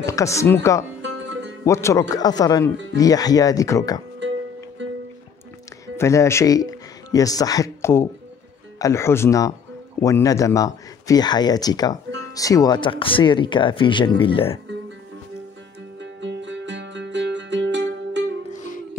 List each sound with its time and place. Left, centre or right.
0.0 s speech: centre
1.0 s music: right
1.7 s speech: centre
4.8 s music: right
5.9 s speech: centre
16.0 s music: right
18.5 s music: left